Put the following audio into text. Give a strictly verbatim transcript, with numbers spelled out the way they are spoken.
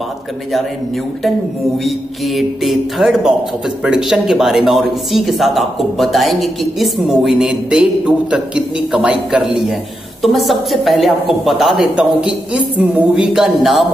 बात करने जा रहे हैं न्यूटन मूवी के day third box office prediction के बारे में और इसी के साथ आपको बताएंगे कि इस मूवी ने डे टू तक कितनी कमाई कर ली है। तो मैं सबसे पहले आपको बता देता हूं कि इस मूवी का नाम।